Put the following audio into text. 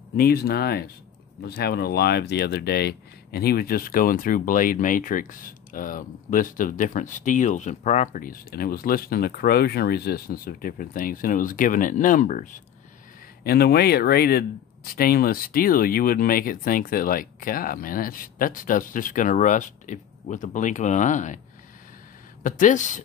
Neeves Knives was having a live the other day, and he was just going through Blade Matrix list of different steels and properties, and it was listing the corrosion resistance of different things, and it was giving it numbers. And the way it rated stainless steel, you would make it think that, like, God, man, that stuff's just going to rust with the blink of an eye. But this